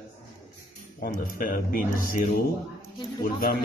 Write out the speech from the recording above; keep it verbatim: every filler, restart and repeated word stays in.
بين ال zéro وال vingt.